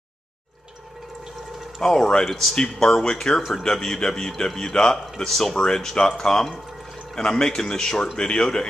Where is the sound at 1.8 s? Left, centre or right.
Centre.